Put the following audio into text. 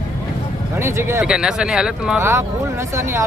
ઘણી જગ્યાએ. કે નશાની હાલતમાં? હા, ફૂલ નશાની.